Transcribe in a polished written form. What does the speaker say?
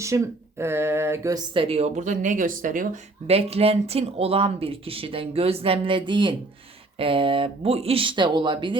Gösteriyor. Burada ne gösteriyor? Beklentin olan bir kişiden gözlemlediğin bu iş de olabilir.